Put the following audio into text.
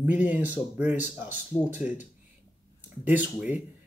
Millions of birds are slaughtered this way.